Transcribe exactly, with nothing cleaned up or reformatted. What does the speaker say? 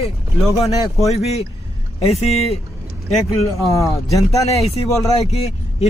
लोगों ने कोई भी ऐसी एक जनता ने ऐसी बोल रहा है कि।